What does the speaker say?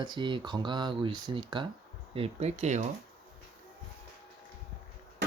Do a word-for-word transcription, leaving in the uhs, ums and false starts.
건강하고 있으니까 예, 뺄게요.